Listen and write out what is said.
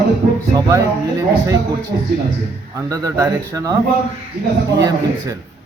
সবাই মিলেমিশেই করছে under the direction of DM himself.